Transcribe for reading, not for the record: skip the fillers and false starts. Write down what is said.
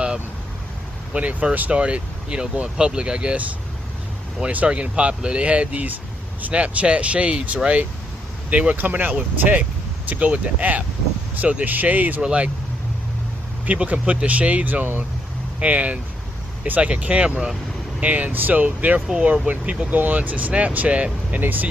When it first started, you know, going public, I guess, when it started getting popular, they had these Snapchat shades, right? They were coming out with tech to go with the app. So the shades were like, people can put the shades on and it's like a camera. And so therefore, when people go on to Snapchat and they see